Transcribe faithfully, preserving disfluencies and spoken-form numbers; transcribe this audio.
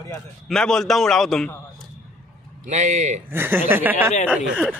मैं बोलता हूँ उड़ाओ तुम। नहीं। अरे ऐसे नहीं।